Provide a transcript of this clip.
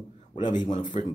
Whatever he want to freaking.